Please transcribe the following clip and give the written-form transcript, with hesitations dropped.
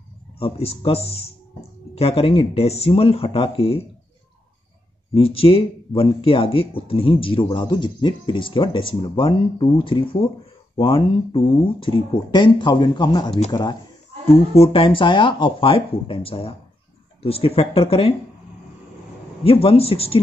अब इसका क्या करेंगे, डेसिमल हटा के नीचे 1 के आगे उतने ही जीरो बढ़ा दो जितने प्लेस के बाद डेसिमल। 1 2 3 4 1 2 3 4, 10,000 का हमने अभी करा है, 2 4 टाइम्स आया और 5 4 टाइम्स आया। तो इसके फैक्टर करें, ये 169।